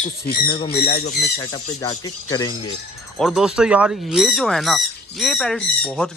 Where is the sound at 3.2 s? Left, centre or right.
Centre.